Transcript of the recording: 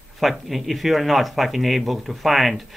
If you're not fucking able to find